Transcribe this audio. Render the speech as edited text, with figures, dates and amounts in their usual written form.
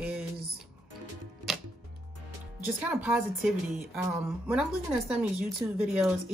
Is just kind of positivity. When I'm looking at some of these YouTube videos,